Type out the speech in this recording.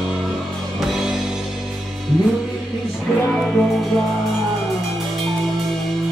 Ljudi iz gradova.